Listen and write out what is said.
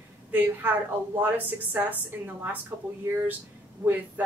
They've had a lot of success in the last couple years with